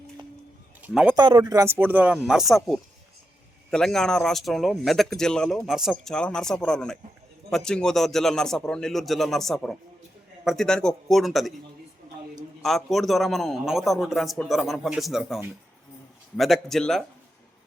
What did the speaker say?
Navata road transport ద్వారా నర్సాపూర్, తెలంగాణ రాష్ట్రంలో మెదక్ జిల్లాలో చాలా నర్సాపురాలు ఉన్నాయి. పశ్చిమ గోదావరి జిల్లాలో నర్సాపురం, నెల్లూరు జిల్లాలో నర్సాపురం. ప్రతి దానికి ఒక కోడ్ ఉంటుంది. ఆ కోడ్ ద్వారా మనం నవతా రోడ్ ట్రాన్స్పోర్ట్ ద్వారా మనం పంపించడం జరుగుతూ ఉంది. మెదక్ జిల్లా.